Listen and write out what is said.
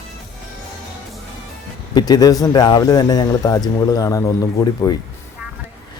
പിറ്റേ ദിവസം രാവിലെ തന്നെ ഞങ്ങൾ താജ്മഹൽ കാണാൻ ഒന്നും കൂടി പോയി.